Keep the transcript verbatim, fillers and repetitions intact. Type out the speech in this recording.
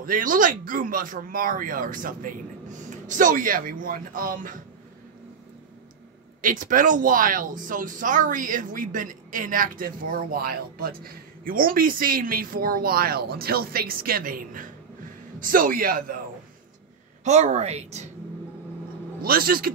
They look like Goombas from Mario or something. So yeah, everyone, um, it's been a while, so sorry if we've been inactive for a while, but you won't be seeing me for a while until Thanksgiving. So yeah, though. Alright. Let's just get